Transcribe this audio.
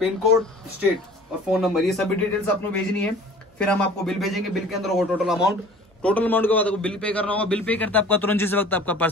Pin code, state और phone number, ये सभी डिटेल्स आपको भेजनी है। फिर हम आपको बिल भेजेंगे, बिल के अंदर होगा total amount. Total amount के बाद आपको बिल पे करना होगा। बिल पे करते आपका तुरंत जिस वक्त आपका।